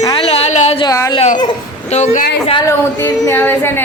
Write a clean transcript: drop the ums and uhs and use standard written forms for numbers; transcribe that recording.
હાલો હાલો, હાજો હાલો. તો ગાઈસ, હાલો, હું તીર્થને હવે છે ને.